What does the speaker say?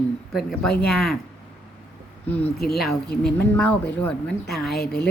เพิ่นก็บ่ยาก กินเหล้ากินให้มันเมาไปโลด มันตายไปเลย